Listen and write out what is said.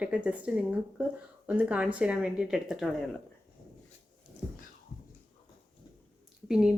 ഒക്കെ ജസ്റ്റ് നിങ്ങൾക്ക് ഒന്ന് കാണിച്ചു തരാൻ വേണ്ടിയിട്ട് എടുത്തിട്ടുള്ളേ ഉള്ളൂ. പിന്നെ.